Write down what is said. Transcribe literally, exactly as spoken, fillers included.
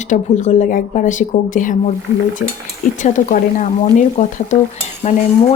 ভুল করলে একবার আসি কোক যে হ্যাঁ মোর ভুল হয়েছে, ইচ্ছা তো করে না, মনের কথা তো মানে মন।